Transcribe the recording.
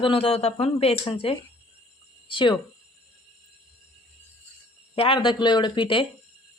बनवत आहोत आपण बेसनचे शेव. हे अर्धा किलो एवढं पीठ आहे.